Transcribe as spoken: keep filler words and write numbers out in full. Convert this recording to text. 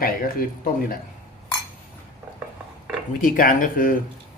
ก่ก็คือต้มนี่แหละ วิธีการก็คือ